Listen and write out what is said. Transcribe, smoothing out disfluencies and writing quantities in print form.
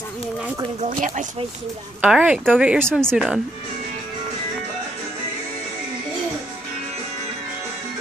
And I'm gonna go get my swimsuit on. All right, go get your swimsuit on.